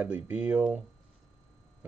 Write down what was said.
Bradley Beal.